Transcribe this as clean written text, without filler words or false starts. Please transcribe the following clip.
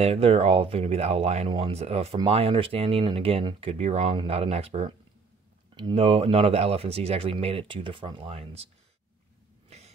They're all going to be the outlying ones. From my understanding, and again, could be wrong, not an expert, no, none of the LFNCs actually made it to the front lines.